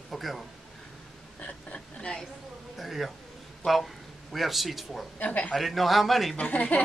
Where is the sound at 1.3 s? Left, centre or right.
Left.